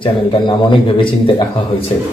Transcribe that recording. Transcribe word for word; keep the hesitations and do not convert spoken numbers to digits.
চ্যানেলটার নাম অনেক ভেবেচিন্তে রাখা হয়েছে।